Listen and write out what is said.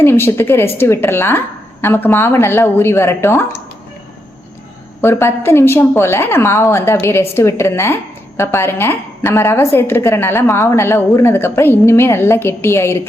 நிமிஷத்துக்கு ரெஸ்ட் விட்டுறலாம். நமக்கு மாவு நல்லா ஊறி வரட்டும். ஒரு 10 நிமிஷம் போல் நான் மாவை வந்து அப்படியே ரெஸ்ட் விட்டுருந்தேன். இப்போ பாருங்கள், நம்ம ரவை சேர்த்துருக்கிறனால மாவு நல்லா ஊறினதுக்கப்புறம் இன்னுமே நல்லா கெட்டியாயிருக்கு.